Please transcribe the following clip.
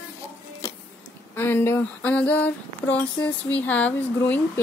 And another process we have is growing.